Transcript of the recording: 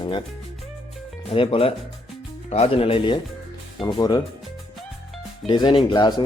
அதே போல் ராஜநிலையிலேயே நமக்கு ஒரு டிசைனிங் கிளாஸும்.